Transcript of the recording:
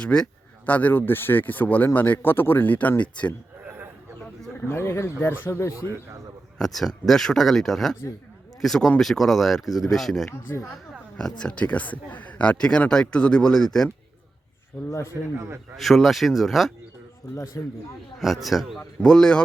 আসবে তাদের উদ্দেশ্যে কিছু বলেন, মানে কত করে লিটার নিচ্ছেন? মানে এখানে 150 বেশি। আচ্ছা, 150 টাকা লিটার। হ্যাঁ, জি। কিছু কম বেশি করা যায় আর কি যদি বেশি নেয়। জি। আচ্ছা, ঠিক আছে। আর ঠিকানাটা একটু যদি বলে দিতেন। সোল্লা সিন্দুর। সোল্লা সিঞ্জুর। হ্যাঁ, সোল্লা সিন্দুর। আচ্ছা, বললেই হবে।